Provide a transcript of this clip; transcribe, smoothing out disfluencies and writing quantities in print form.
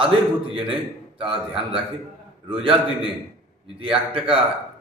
তাদের প্রতি জেনে তারা ধ্যান রাখে। রোজার দিনে যদি 1 টাকা।